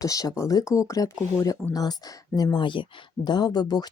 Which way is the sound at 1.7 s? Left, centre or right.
Left.